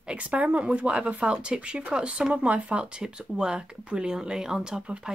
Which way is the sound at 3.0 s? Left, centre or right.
Centre.